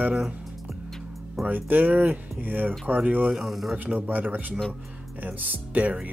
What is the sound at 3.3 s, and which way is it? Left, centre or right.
Speech, centre.